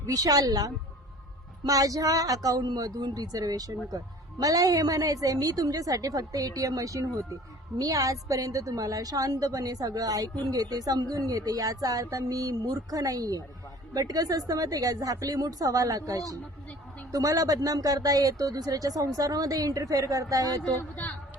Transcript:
विशालला माझ्या अकाउंटमधून रिझर्वेशन कर. मला हे म्हणायचं आहे, मी तुमच्यासाठी फक्त ATM machine होते. मी आजपर्यंत तुम्हाला शांतपणे सगळं ऐकून घेते, समजून घेते. याचा अर्थ मी मूर्ख नाहीये. बट कसं असतं माहिती आहे का, झाकली मूठ 1.25 लाखाची. तुम्हाला बदनाम करता येतो, दुसऱ्याच्या संसारामध्ये इंटरफेअर करता येतो.